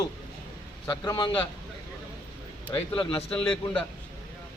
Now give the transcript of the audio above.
సక్రమంగా రైతులకు నష్టం లేకుండా.